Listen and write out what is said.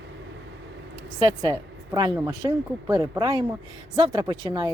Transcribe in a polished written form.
Все це в пральну машинку, перепраємо. Завтра починає.